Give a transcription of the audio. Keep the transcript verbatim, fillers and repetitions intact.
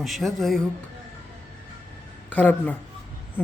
সমস্যা, যাই হোক, খারাপ না।